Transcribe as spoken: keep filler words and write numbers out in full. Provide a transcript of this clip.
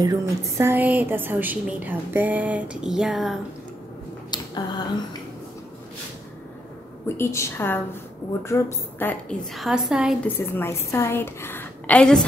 Roommate side, that's how she made her bed. Yeah, uh, we each have wardrobes. That is her side, this is my side. I just